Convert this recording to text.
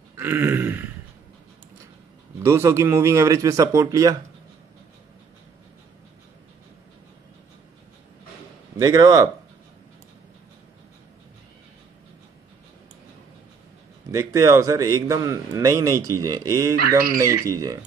200 की moving average पे support लिया, देख रहे हो आप, देखते जाओ सर, एकदम नई नई चीजें, एकदम नई चीजें।